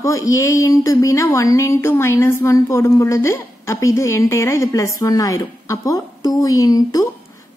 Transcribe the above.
அப்போ A into Bனா 1 into -1 போடும் பொழுது அப்போ இது என்டையரா இது +1 ஆயிரும். அப்போ 2 இன்டூ